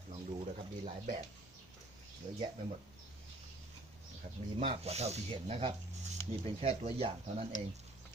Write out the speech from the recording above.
ลองดูนะครับมีหลายแบบ เยอะแยะไปหมด นะครับมีมากกว่าเท่าที่เห็นนะครับ นี่เป็นแค่ตัวอย่างเท่านั้นเอง